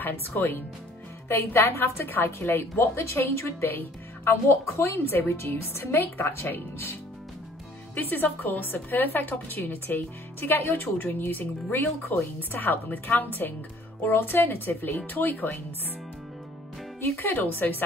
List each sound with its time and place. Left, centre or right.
0.1 s speech: left
3.0 s a woman's voice: left
3.6 s speech: left
4.6 s a woman's voice: left
7.9 s a woman's voice: left
12.4 s a woman's voice: left
17.0 s a woman's voice: left